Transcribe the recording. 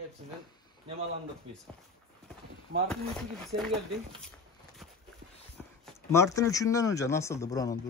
Hepsinden nemalandık biz. Mart'ın 3'ü gibi sen geldin. Mart'ın 3'ünden önce nasıldı buranın?